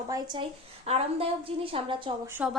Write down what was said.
সবাই চাই আরামদায়ক জিনিস, আমরা সবাই।